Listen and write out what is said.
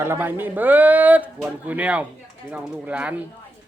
ละไมมีเบิดกวนกูแนวพี่น้องลูกหลาน